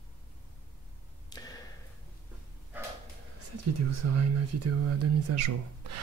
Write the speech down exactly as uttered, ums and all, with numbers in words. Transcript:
Cette vidéo sera une vidéo de mise à jour.